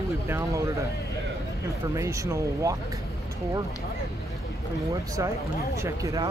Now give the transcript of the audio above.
We've downloaded an informational walk tour from the website. We're going to check it out.